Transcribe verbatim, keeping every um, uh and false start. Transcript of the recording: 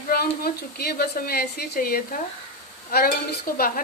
Brown हो चुकी है, बस हमें ऐसी ही चाहिए था। और अब हम इसको बाहर।